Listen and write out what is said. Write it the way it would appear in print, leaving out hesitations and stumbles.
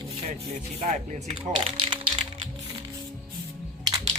ไม่ใช่เปลี่ยนสีได้เปลี่ยนสีท่อ